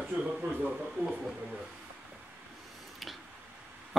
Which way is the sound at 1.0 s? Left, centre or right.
Right.